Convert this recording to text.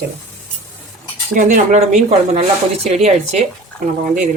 இங்கே வந்து நம்மளோட மீன் குழம்பு நல்லா கொதிச்சு ரெடி ஆயிடுச்சு. நம்ம வந்து இதில்.